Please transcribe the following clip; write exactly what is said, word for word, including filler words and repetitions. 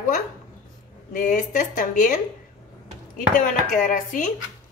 Agua de estas también. Y te van a quedar así.